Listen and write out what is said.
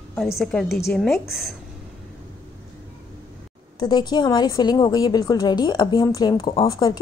और इसे कर दीजिए मिक्स। तो देखिए हमारी फिलिंग हो गई है बिल्कुल रेडी। अभी हम फ्लेम को ऑफ करके